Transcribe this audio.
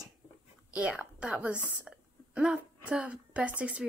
Yeah, that was not the best experience.